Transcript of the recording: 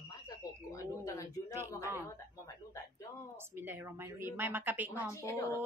Masa pokok aduk tangan Juna Pek Ngah. Mak Long tak ada. Bismillahirrahmanirrahim. Mai makan pek ngah pun.